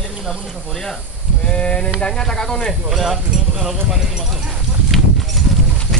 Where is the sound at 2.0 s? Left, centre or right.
Centre.